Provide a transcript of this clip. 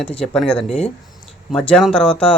అయితే చెప్పాను కదండి. మధ్యాహ్నం తర్వాత.